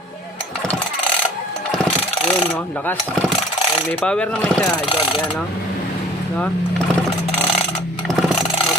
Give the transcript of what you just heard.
Yun, no? Lakas. Yan, may power naman siya, idol. Yan, no? No? Oh.